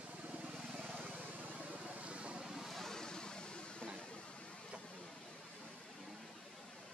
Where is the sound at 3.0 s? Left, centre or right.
Left.